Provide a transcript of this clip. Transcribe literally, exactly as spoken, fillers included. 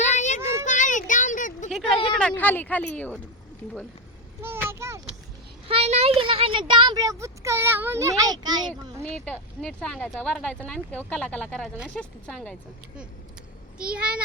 एकदम काळी डांबरट. इकडं इकडं, खाली खाली येऊन बोल. हाय नाही गेला, हाय ना डांबरे बुचकळल्या मग हाय काय? नीट नीट नीट नीट सांगायचं, वरडायचं नाही, कला कला करायचं नाही, शिस्तीत सांगायचं. ती हाय ना.